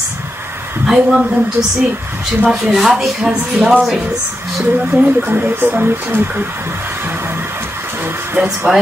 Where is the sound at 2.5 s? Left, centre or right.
Centre.